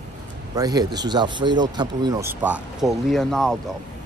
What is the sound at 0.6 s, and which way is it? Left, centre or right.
Speech, centre.